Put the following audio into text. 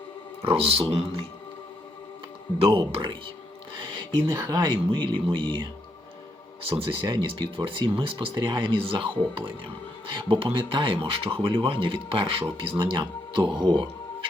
Розумний, добрий. І нехай, милі мої сонцесяйні співтворці, ми спостерігаємо із захопленням, бо пам'ятаємо, що хвилювання від першого пізнання того,